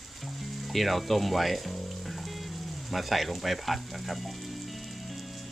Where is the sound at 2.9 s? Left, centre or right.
Centre.